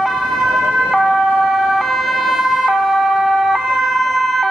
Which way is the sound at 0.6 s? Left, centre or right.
Centre.